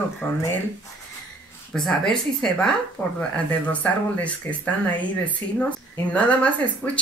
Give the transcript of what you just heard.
Con él, pues a ver si se va por de los árboles que están ahí vecinos y nada más escucha.